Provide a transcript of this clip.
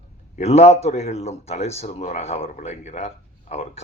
எல்லா துறைகளிலும் தலை சிறந்தவராக அவர் விளங்குகிறார். அவர்.